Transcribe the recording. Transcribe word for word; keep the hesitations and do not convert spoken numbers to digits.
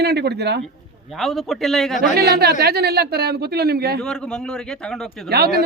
ಅಂಗಡಿ ಕೊಡ್ತೀರಾ? ಯಾವುದು ಕೊಟ್ಟಿಲ್ಲ ಈಗ. ಕೊಡ್ಲಿಲ್ಲ ಅಂದ್ರೆ ಆ ತ್ಯಾಜ್ಯನ ಎಲ್ಲ ಹಾಕ್ತಾರೆ, ಅದು ಗೊತ್ತಿಲ್ಲ ನಿಮ್ಗೆ? ಇದುವರೆಗೂ ಮಂಗಳೂರಿಗೆ ತಗೊಂಡು ಹೋಗ್ತಿದ್ರು. ಯಾವ?